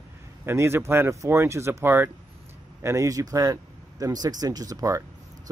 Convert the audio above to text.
And these are planted 4 inches apart, and I usually plant them 6 inches apart.